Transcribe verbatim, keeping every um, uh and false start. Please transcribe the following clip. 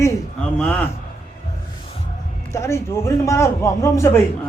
હા માં. તારી જોગણી મારા રામ રામ છે ભાઈ.